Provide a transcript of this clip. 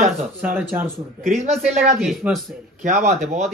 450 रुपए। Christmas cell लगा दी। Christmas cell, क्या बात है, बहुत।